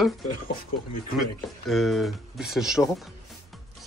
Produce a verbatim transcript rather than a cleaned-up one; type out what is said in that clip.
Aufkochen mit Crack. Mit äh, bisschen Staub.